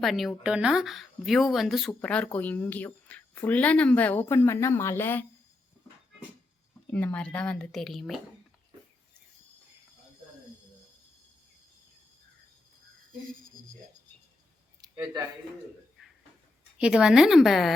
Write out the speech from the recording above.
பண்ணி விட்டோன்னா வியூ வந்து சூப்பராக இருக்கும். இங்கேயும் ஃபுல்லாக நம்ம ஓப்பன் பண்ணால் மலை இந்த மாதிரி தான் வந்து தெரியுமே. இது வந்து நம்ம.